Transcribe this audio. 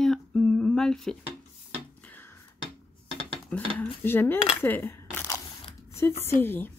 Mal fait. J'aime bien cette série.